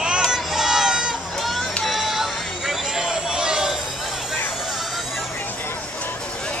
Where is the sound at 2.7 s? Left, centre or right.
Centre.